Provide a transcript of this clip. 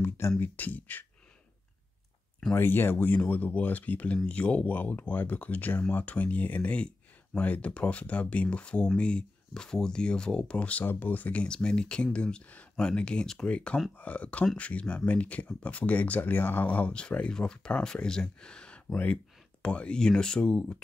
And we teach, right? Yeah, well, you know, we're the worst people in your world. Why? Because Jeremiah 28:8, right? The prophet that have been before me, before thee of old, prophesied both against many kingdoms, right, and against great countries, man. Many, I forget exactly how it's phrased, roughly paraphrasing, right? But, you know, so